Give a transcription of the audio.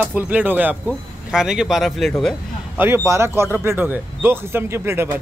Full plate हो गए आपको खाने के 12 प्लेट हो गए और ये 12 क्वार्टर प्लेट हो गए, दो किस्म की प्लेट है।